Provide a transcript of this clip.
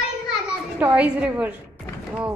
Toys river.